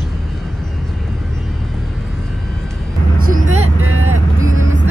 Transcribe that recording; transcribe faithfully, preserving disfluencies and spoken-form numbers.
Şimdi e, düğünümüzde